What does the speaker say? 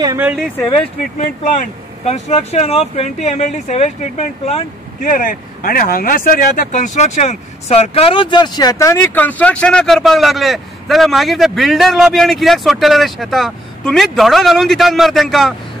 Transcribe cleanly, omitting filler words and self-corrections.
MLD sewage treatment plant, construction of 20 MLD sewage treatment plant. कितें रे? आनी हांगासर हे आतां कन्स्ट्रक्शन, सरकारूच जर शेतांनी कन्स्ट्रक्शनां करपाक लागले जाल्यार मागीर ते बिल्डर लॉबी आनी कित्याक सोडटले रे शेतां? तुमीच धडो घालून दितात मरे तेंकां.